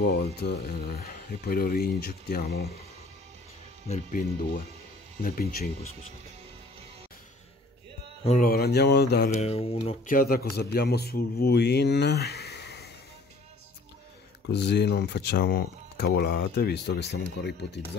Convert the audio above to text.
Volt e poi lo reingettiamo nel pin 2, nel pin 5, scusate. Allora andiamo a dare un'occhiata a cosa abbiamo sul VIN, così non facciamo cavolate, visto che stiamo ancora ipotizzando.